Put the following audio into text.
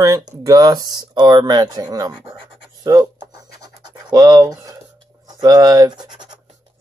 Gus, our magic number. So, 12, 5,